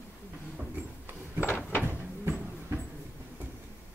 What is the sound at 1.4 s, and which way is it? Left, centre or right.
Cupboard open or close, left.